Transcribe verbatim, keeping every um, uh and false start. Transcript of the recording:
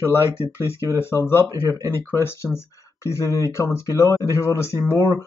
If you liked it, please give it a thumbs up. If you have any questions, please leave it in the comments below. And if you want to see more